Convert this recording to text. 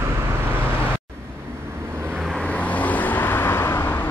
(no speech)